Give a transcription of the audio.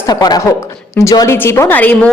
করা হোক। জলই জীবন, আর এই।